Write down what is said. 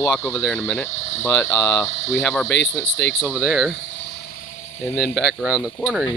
Walk over there in a minute, but we have our basement stakes over there, and then back around the corner.